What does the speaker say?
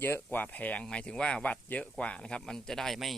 เยอะกว่าแผง หมายถึงว่าวัตต์เยอะกว่านะครับ มันจะได้ไม่